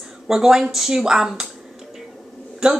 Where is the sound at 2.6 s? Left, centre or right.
Centre.